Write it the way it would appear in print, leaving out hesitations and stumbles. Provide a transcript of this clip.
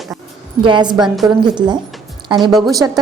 Gas बंद करून घेतला आहे आणि बघू शकता.